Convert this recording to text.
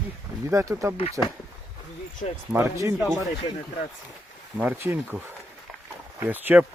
Widać tu tablicę. Marcinków. Marcinków. Jest ciepło.